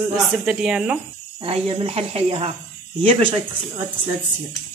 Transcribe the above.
الزبدة ديالنا. ها هي ملحة الحية، ها هي باش غتغسل هاد السمك.